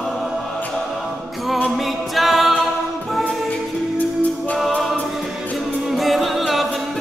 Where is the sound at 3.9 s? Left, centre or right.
Left.